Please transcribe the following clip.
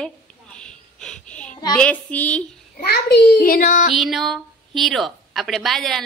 દેશી ઘીનો હીરો. આપણે બાજરાના.